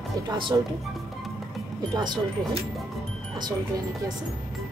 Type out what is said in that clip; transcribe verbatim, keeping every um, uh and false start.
এইটো আচলটো, এইটো আচলটো হয়, আচলটো এনেকৈ আছে।